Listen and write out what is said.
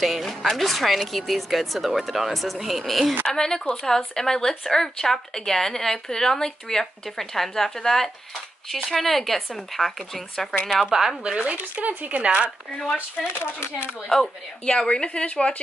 I'm just trying to keep these good so the orthodontist doesn't hate me. I'm at Nicole's house and my lips are chapped again, and I put it on like 3 different times after that. She's trying to get some packaging stuff right now, but I'm literally just gonna take a nap. We're gonna finish watching Tana's relationship video. Yeah, we're gonna finish watching.